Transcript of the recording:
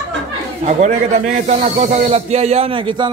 Acuérdense que también están las cosas de la tía Yane. Aquí están.